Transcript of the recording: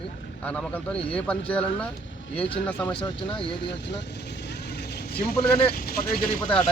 ఆ నమ్మకంతో ఏ పని చేయాలన్నా, ఏ చిన్న సమస్య వచ్చినా, ఏది వచ్చినా సింపుల్గానే పక్కకి జరిగిపోతాయి. ఆ.